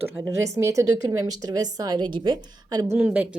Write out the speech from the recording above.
Hani resmiyete dökülmemiştir vesaire gibi. Hani bunun